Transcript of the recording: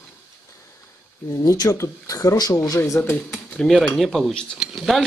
Ничего тут хорошего уже из этой примера не получится.